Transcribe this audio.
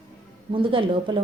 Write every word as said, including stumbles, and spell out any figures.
ముందుగా లోపల.